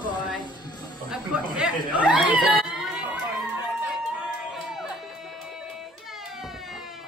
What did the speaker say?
Boy. Of course. Yeah.